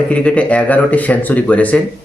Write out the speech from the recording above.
ক্রিকেটে 11টি সেঞ্চুরি করেছেন।